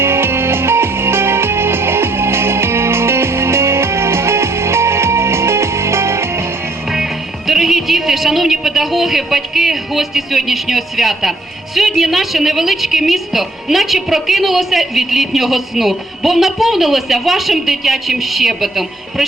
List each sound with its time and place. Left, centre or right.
0.0 s music: right
6.9 s speech: centre